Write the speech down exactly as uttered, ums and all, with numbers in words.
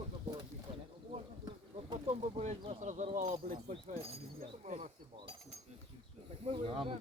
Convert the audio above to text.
Но потом бы, блядь, вас разорвала, блядь, большая свинья. Так мы выезжаем.